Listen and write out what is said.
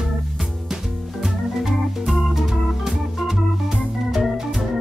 (no speech)